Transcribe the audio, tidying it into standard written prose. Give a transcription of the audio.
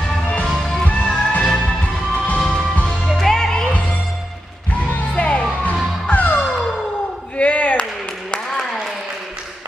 Get ready. Say, oh, very nice.